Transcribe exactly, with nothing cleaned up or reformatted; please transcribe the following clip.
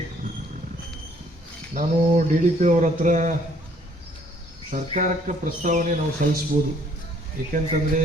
ನಾನು D D P ಅವ್ರ ಹತ್ರ ಸರ್ಕಾರಕ್ಕೆ ಪ್ರಸ್ತಾವನೆ ನಾವು ಸಲ್ಲಿಸ್ಬೋದು, ಏಕೆಂತಂದರೆ.